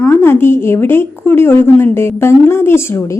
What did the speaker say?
ആ നദി എവിടെ കൂടി ഒഴുകുന്നുണ്ട്? ബംഗ്ലാദേശിലൂടെ.